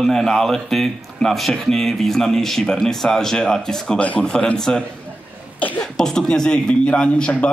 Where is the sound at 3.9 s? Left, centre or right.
Left.